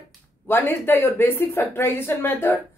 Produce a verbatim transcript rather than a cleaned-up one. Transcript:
One is the your basic factorization method.